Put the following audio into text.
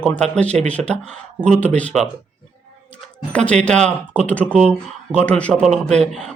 থাকলে সেই বিষয়টা গুরুত্ব বেশি পাবে। কাজে এটা কতটুকু গঠন সফল হবে।